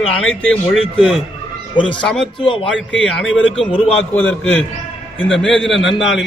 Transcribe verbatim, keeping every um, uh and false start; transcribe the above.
அனைத்தையும் ஒழித்து ஒரு சமத்துவ வாழ்க்கையை அனைவருக்கும் உருவாக்குவதற்கு இந்த மே தின நன்னாளில்.